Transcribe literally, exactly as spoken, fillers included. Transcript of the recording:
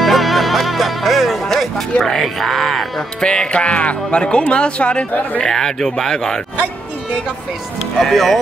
Hey, hey. Spæklar. Spæklar. Var det god mad, Svarte? Ja, det var meget godt. Rigtig lækker fest. Og vi.